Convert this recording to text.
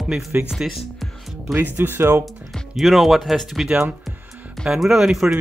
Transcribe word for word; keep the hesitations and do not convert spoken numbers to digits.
Me fix this, please do so. You know what has to be done. And without any further